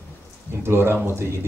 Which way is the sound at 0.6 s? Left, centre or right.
Right.